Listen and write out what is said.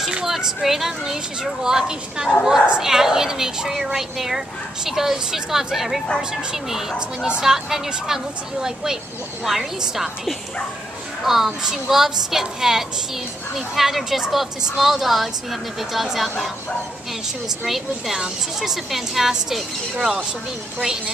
She walks great on leash. As you're walking, she kind of looks at you to make sure you're right there. She's gone up to every person she meets. When you stop petting her, she kind of looks at you like, wait, why are you stopping? She loves to get pet. We've had her just go up to small dogs. We have no big dogs out now. And she was great with them. She's just a fantastic girl. She'll be great in